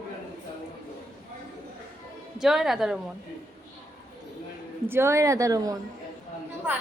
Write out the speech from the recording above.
Joy Radharaman. Joy Radharaman.